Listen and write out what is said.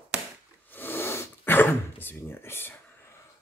Извиняюсь.